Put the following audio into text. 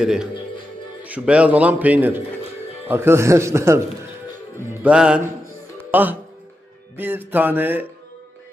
Şu beyaz olan peynir. Arkadaşlar, ben bir tane.